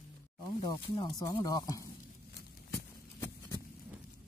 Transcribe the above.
สองดอกพี่น้อง สองดอก